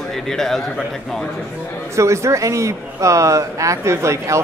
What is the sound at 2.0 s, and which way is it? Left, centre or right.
Speech, right.